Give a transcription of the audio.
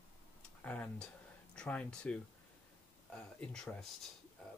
and trying to interest.